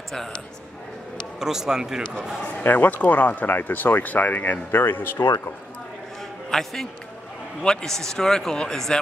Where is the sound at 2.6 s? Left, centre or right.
Left.